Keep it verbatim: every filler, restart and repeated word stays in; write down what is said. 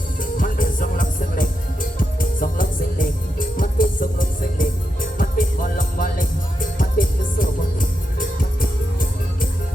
มันเป็นสองลำเสียงเหล็ก สองลำเสียงเหล็กมันเป็นสองลำเสียงเหล็กมันเป็นบอลลงบอลเหล็กมันเป็นกระสอบ